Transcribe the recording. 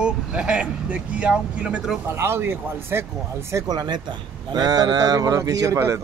De aquí a un kilómetro. Al lado, viejo, al seco, la neta. La neta, ahorita Nada, puro pinche.